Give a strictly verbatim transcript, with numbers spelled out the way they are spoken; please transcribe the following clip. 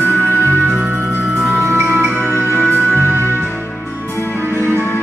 (no speech)